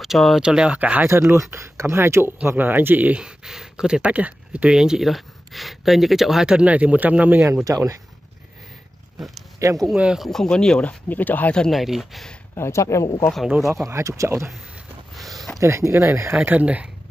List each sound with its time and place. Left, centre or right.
0.0 s speech: centre
1.0 s speech: right
2.5 s speech: right
3.2 s speech: centre
7.6 s speech: right
9.6 s speech: right
10.1 s speech: centre; by 11.5 s left
11.7 s speech: centre
12.5 s speech: left
13.6 s speech: centre
13.8 s speech: right
15.1 s a sound: centre
15.6 s speech: right
16.4 s speech: right